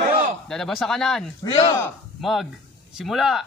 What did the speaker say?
Lalabas sa kanan. Mag. Simula.